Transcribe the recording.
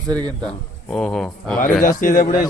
ಸರಿಗಿಂತ. ಓಹೋ. ಭಾರಿ ಜಾಸ್ತಿ ಇದೆ ಬಿಡಿ.